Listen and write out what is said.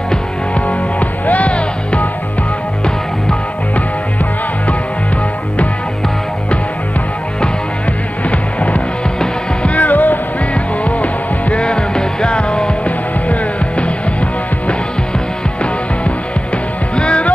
Little people getting me down. Yeah. Little.